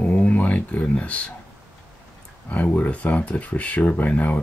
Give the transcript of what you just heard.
Oh my goodness. I would have thought that for sure by now.